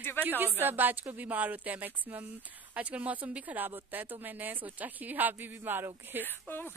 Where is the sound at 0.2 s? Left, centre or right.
Right.